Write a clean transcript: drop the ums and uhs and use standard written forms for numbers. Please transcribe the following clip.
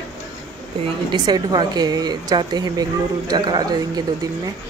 तो ये डिसाइड हुआ कि जाते हैं बेंगलुरु, जाकर आ जाएंगे 2 दिन में।